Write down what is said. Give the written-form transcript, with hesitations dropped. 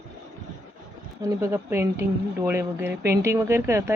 आणि बघा पेंटिंग, डोळे वगैरे पेंटिंग वगैरे करता.